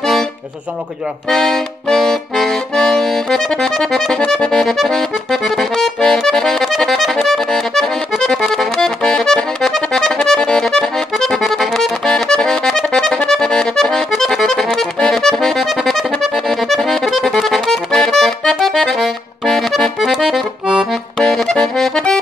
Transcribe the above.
Esos son los que yo.